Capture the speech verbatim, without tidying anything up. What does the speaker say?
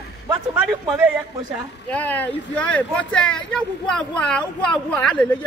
But to marry pọ̀ bẹ́ẹ̀ yẹ kpọ̀ṣà. Yeah, if you are, but uh, yeah, ugwu agwa, ugwu agwa, alele.